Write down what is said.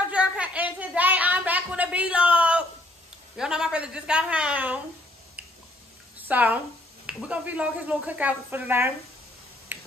Jerrica, and today I'm back with a vlog. Y'all know my brother just got home. So, we're gonna vlog his little cookout for today.